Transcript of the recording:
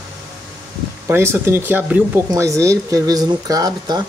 Para isso eu tenho que abrir um pouco mais ele, porque às vezes não cabe, tá?